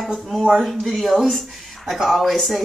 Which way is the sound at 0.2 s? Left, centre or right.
Centre.